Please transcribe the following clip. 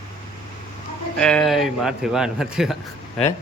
એ માથે વાન માથે હે.